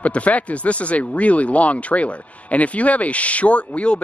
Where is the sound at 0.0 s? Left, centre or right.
Left.